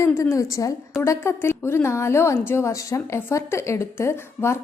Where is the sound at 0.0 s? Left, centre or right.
Left.